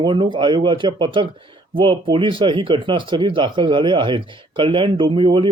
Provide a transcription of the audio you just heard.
निवडणूक आयोगाचे पथक व पोलीसही घटनास्थळी दाखल झाले आहेत. कल्याण डोंबिवली.